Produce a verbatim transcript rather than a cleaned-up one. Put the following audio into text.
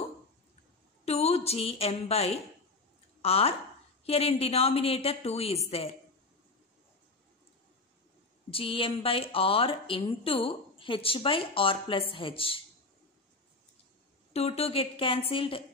two G M by R. Here in denominator two is there. G M by R into H by R plus H. two two get cancelled.